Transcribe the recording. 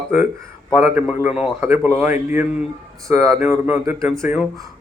பார்த்து பாராட்டி மகிழணும். அதே போல் தான் இந்தியன்ஸ் அனைவருமே வந்து டென்ஸையும்.